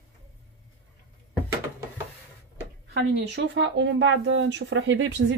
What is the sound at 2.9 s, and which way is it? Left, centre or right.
Speech, right.